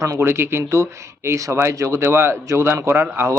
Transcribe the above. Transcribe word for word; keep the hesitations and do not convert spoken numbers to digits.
সংগঠনগুলিকে কিন্তু এই সভায় যোগ দেওয়া যোগদান করার আহ্বান।